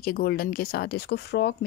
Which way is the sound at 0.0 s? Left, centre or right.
Left.